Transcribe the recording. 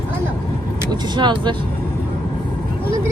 Uçuşa hazır. Bunu.